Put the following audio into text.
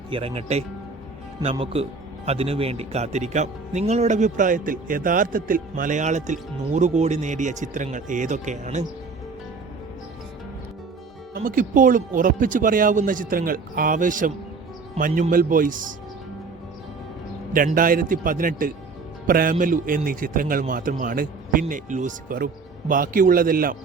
ഇറങ്ങട്ടെ, നമുക്ക് അതിനുവേണ്ടി കാത്തിരിക്കാം. നിങ്ങളുടെ അഭിപ്രായത്തിൽ യഥാർത്ഥത്തിൽ മലയാളത്തിൽ 100 കോടി നേടിയ ചിത്രങ്ങൾ ഏതൊക്കെയാണ്? നമുക്കിപ്പോഴും ഉറപ്പിച്ചു പറയാവുന്ന ചിത്രങ്ങൾ ആവേശം, മഞ്ഞുമ്മൽ ബോയ്സ്, 2018 പ്രേമലു എന്നീ ചിത്രങ്ങൾ മാത്രമാണ്. പിന്നെ ലൂസിഫറും. ബാക്കിയുള്ളതെല്ലാം.